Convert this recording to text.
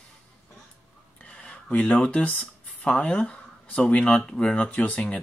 We load this file, so we're not using it.